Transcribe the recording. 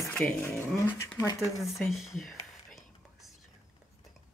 Game. What does it say here?